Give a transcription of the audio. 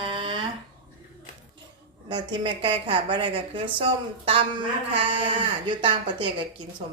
แล้วที่แม่ไก่ขาดบ่ได้ก็คือส้มตำค่ะ อยู่ต่างประเทศก็กินส้ม